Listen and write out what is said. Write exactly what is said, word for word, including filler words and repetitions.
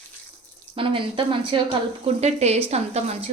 మనం ఎంత మంచిగా కలుపుకుంటే టేస్ట్ అంత మంచిగా.